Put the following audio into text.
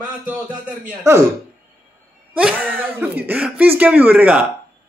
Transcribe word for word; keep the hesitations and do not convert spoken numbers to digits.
Da Darmian. Oh! Fischia più, raga!